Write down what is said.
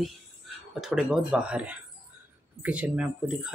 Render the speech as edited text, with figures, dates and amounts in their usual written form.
और थोड़े बहुत बाहर है। किचन में आपको दिखा।